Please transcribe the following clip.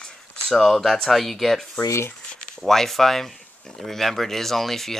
So that's how you get free Wi-Fi. Remember, it is only if you